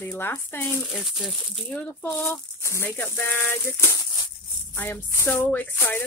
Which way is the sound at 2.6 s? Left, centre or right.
Left.